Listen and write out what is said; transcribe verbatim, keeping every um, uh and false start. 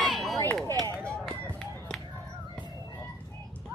Great pitch.